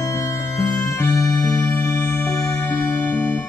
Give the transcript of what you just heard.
(no speech)